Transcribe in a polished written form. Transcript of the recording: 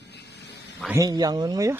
Mahi yangeun mah ya.